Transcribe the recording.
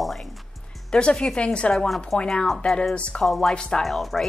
There's a few things that I want to point out that is called lifestyle, right?